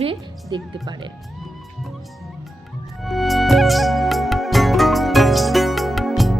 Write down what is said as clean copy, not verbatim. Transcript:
দেখতে পারেন।